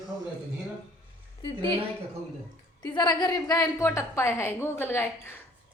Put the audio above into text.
खाऊ पण हे ना तिला नाही का खाऊ? ती जरा गरीब गाय आणि पोटात पाय आहे, गोगल गाय.